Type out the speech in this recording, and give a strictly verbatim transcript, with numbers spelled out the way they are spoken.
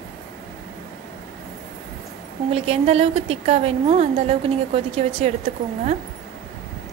உங்களுக்கு எந்த அளவுக்கு திக்காக வேணுமோ அந்த அளவுக்கு நீங்கள் கொதிக்க வச்சு எடுத்துக்கோங்க.